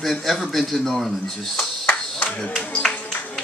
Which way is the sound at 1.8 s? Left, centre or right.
Left.